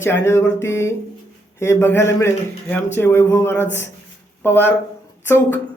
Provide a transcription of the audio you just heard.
चॅनलवरती हे बघायला मिळेल. हे आमचे वैभव महाराज पवार चौक.